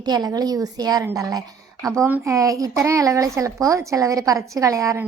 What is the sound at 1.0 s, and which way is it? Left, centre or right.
Speech, right.